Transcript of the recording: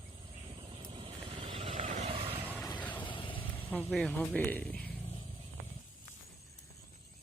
হবে হবে।